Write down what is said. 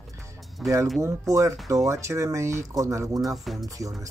de algún puerto HDMI con alguna función.